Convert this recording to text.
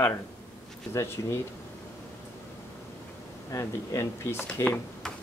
Pattern that you need, and the end piece came.